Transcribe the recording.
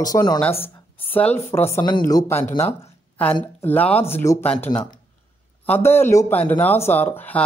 Also known as self-resonant loop antenna and large loop antenna. Other loop antennas are